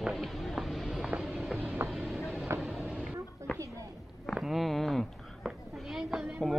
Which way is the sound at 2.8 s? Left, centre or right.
Centre.